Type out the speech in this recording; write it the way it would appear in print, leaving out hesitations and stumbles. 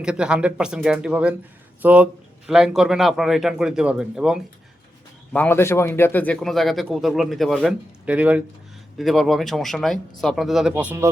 ক্ষেত্রে 100% গ্যারান্টি পাবেন। So flying করবে না, আপনারা রিটার্ন করে দিতে পারবেন এবং বাংলাদেশ এবং ইন্ডিয়াতে যে কোনো জায়গাতে কবুতরগুলো নিতে পারবেন, ডেলিভারি দিতে পারবো আমি, সমস্যা নাই। সো আপনাদের যাদের পছন্দ হবে।